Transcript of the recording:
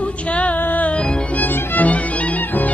کرد.